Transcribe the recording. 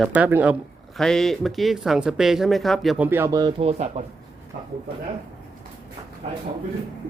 ดี๋ยวแป๊บนึงเอาใครเมื่อกี้สั่งสเปรย์ใช่ไหมครับ เดี๋ยวผมไปเอาเบอร์โทรศัพท์ก่อนปักหมุดก่อนนะ ขายของไปด้วย